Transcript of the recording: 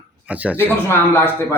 আচ্ছা। যে কোনো সময় হামলা আসতে পারে।